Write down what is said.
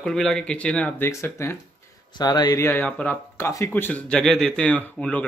कुल मिला के किचन है, आप देख सकते हैं सारा एरिया। यहाँ पर आप काफ़ी कुछ जगह देते हैं उन लोग।